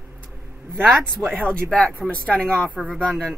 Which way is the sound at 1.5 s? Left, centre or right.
Centre.